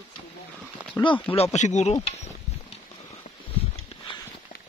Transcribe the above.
Wala pa siguro.